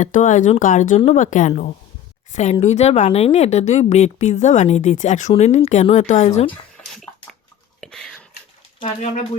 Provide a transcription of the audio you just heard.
এত আয়োজন কার জন্য বা কেন? স্যান্ডউইচ আর বানাইনি, এটা দিয়ে ব্রেড পিৎজা বানিয়ে দিয়েছি। আর শুনে নিন কেন এত আয়োজন। আমরা।